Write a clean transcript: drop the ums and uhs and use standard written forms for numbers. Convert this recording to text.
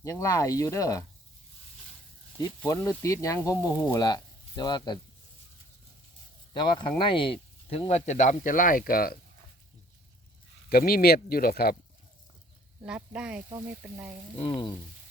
ยังลายอยู่เด้อ ติดฝนหรือติดหยังผมบ่ฮู้ละแต่ว่าข้างในถึงว่าจะดำจะลายก็มีเม็ดอยู่ดอกครับ รับได้ก็ไม่เป็นไรนะ อืม